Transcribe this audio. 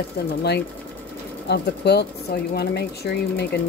And the length of the quilt, so you want to make sure you make a